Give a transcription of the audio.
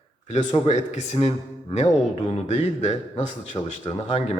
Plasebo etkisinin ne olduğunu değil de nasıl çalıştığını, hangi